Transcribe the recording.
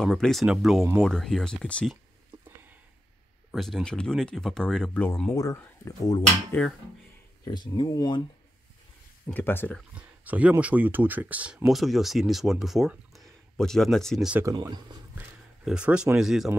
I'm replacing a blower motor here, as you can see. Residential unit, evaporator blower motor, the old one here. Here's the new one, and capacitor. So here I'm gonna show you two tricks. Most of you have seen this one before, but you have not seen the second one. The first one is I'm